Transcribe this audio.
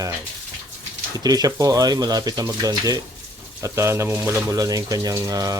Si Trisha po ay malapit na maglandi at namumula-mula na yung kanyang